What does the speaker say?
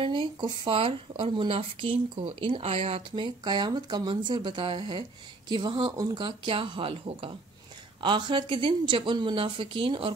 ने कुफ़्फ़ार और मुनाफ़िक़ीन को इन आयात में क़यामत का मंज़र बताया है कि वहाँ उनका क्या हाल होगा। आखिरत के दिन जब उन मुनाफ़िक़ीन और।